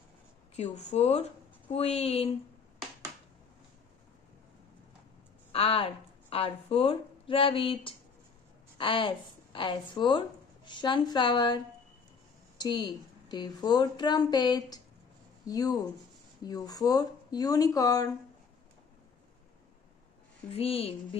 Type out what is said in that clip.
Q for queen. R, R for rabbit. S, S for sunflower. T, T for trumpet. U, U for unicorn. V,